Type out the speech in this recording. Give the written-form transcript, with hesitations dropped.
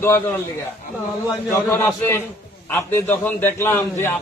দোয়া করার লিগা। যখন আপনি যখন দেখলাম যে।